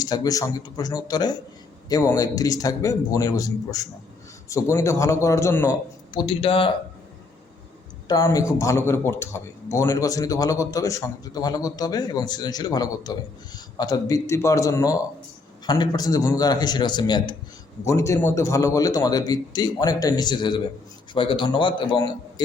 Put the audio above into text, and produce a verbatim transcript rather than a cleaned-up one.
থাকবে সংক্ষিপ্ত প্রশ্ন উত্তরে এবং এই তিরিশ থাকবে বহু নির্বাচনী প্রশ্ন। সো গণিতে ভালো করার জন্য প্রতিটা টার্মই খুব ভালো করে পড়তে হবে। বহু নির্বাচনীতে ভালো করতে হবে, সংক্ষিপ্ত ভালো করতে হবে এবং সৃজনশীলে ভালো করতে হবে। অর্থাৎ বৃত্তি পাওয়ার জন্য হান্ড্রেড পার্সেন্ট যে ভূমিকা রাখে সেটা হচ্ছে ম্যাথ। গণিতের মধ্যে ভালো করলে তোমাদের বৃত্তি অনেকটাই নিশ্চিত হয়ে যাবে। সবাইকে ধন্যবাদ এবং।